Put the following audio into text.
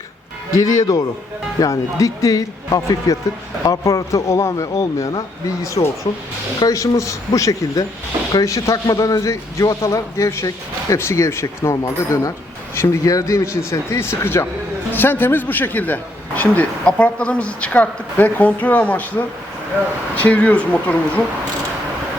Geriye doğru. Yani dik değil, hafif yatık. Aparatı olan ve olmayana bilgisi olsun. Kayışımız bu şekilde. Kayışı takmadan önce civatalar gevşek. Hepsi gevşek, normalde döner. Şimdi gerdiğim için senteyi sıkacağım. Sentemiz bu şekilde. Şimdi aparatlarımızı çıkarttık ve kontrol amaçlı çeviriyoruz motorumuzu.